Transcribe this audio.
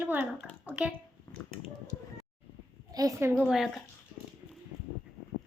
പോയാൽ നോക്കാം. Okay guys, നമുക്ക് പോയേക്കാം.